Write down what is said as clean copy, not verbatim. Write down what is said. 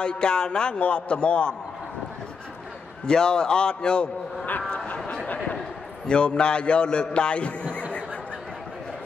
កាលណាងាប់ត្មងយកឲ្យអត់ញោមញោមណាយកលើកដៃ។